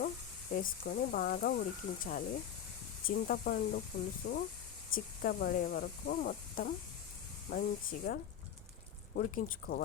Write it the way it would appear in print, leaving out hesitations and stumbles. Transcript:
వేసుకొని బాగా ఉడికించాలి. చింతపండు పులుసు చిక్కబడే వరకు మొత్తం మంచిగా ఉడికించుకోవాలి.